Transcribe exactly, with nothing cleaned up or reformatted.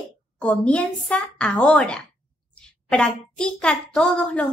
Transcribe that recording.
Comienza ahora. Practica todos los